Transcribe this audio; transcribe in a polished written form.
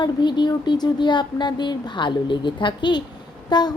ভিডিওটি যদি আপনাদের ভালো লেগে থাকে তাহলে।